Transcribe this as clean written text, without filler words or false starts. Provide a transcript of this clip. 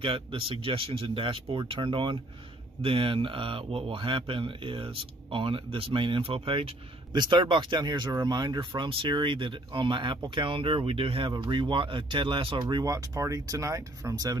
Got the suggestions and dashboard turned on, then what will happen is on this main info page, this third box down here is a reminder from Siri that on my Apple calendar, we do have a Ted Lasso rewatch party tonight from 7